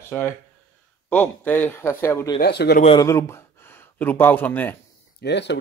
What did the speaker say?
So, boom, there, that's how we'll do that. So we've got to weld a little bolt on there. Yeah, so we'll